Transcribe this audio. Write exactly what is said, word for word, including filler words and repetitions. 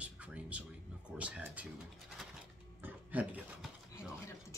Krispy Kreme, so we of course had to had to get them. So. Hit up the